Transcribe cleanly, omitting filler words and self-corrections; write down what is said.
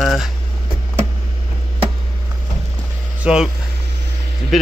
So it's a bit